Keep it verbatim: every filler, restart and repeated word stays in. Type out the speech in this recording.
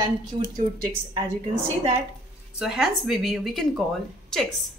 And cute cute chicks, as you can see that. So hence baby we can call chicks.